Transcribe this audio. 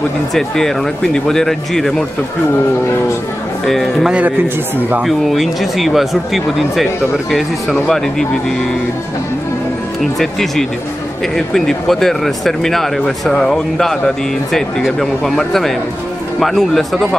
Di insetti erano e quindi poter agire molto più in maniera più incisiva sul tipo di insetto, perché esistono vari tipi di insetticidi e quindi poter sterminare questa ondata di insetti che abbiamo qua a Marzamemi, ma nulla è stato fatto.